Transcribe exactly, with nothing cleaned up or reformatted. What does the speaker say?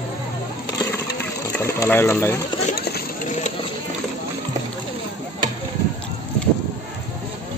అక్కడ కుళాయిలు ఉన్నాయి.